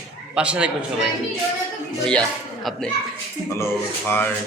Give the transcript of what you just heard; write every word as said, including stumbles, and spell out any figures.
পাশে থাকবেন সবাই। ভাইয়া, আপনি? Hello, hi.